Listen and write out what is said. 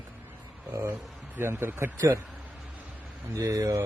त्याच्यानंतर खच्चर म्हणजे.